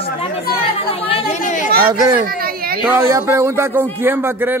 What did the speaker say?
Ah, ¿cree? Todavía pregunta con quién va a creer.